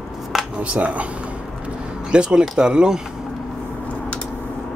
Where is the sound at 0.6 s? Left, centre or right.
Right.